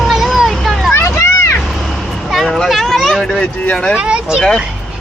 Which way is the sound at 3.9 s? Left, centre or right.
Centre.